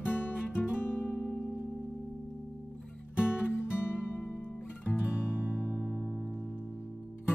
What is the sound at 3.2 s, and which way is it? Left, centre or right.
Music, left.